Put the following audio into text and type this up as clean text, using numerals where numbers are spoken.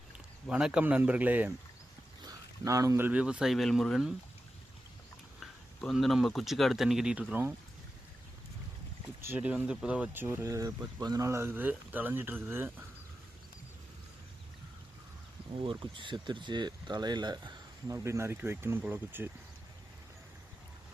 வணக்கம் நண்பர்களே, நான் உங்கள் விவசாயி வேல்முருகன். இப்போ வந்து நம்ம குச்சிக்காடு தண்ணி கட்டிகிட்டு இருக்கிறோம். குச்சி செடி வந்து இப்போ தான் வச்சு ஒரு 10-15 நாள் ஆகுது, தளைஞ்சிட்டு இருக்குது. ஒவ்வொரு குச்சி செத்துருச்சு தலையில், மறுபடியும் நறுக்கி வைக்கணும் போல் குச்சி.